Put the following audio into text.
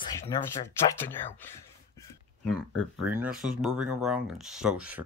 I never said trusting you. If Venus is moving around, then so should.